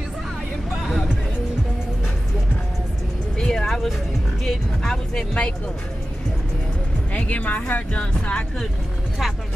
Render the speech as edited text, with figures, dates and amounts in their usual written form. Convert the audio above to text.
Yeah, I was in makeup and getting my hair done, so I couldn't talk on the